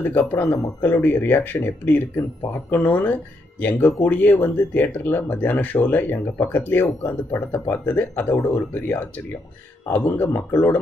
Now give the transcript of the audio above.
அதுக்கப்புறம் அந்த மக்களுடைய ரியாக்ஷன் எப்படி இருக்குன்னு பார்க்கணுன்னு எங்கள் கூடயே வந்து தியேட்டரில் மத்தியான ஷோவில் எங்கள் பக்கத்துலேயே உட்காந்து படத்தை பார்த்தது அதை விட ஒரு பெரிய ஆச்சரியம். அவங்க மக்களோட.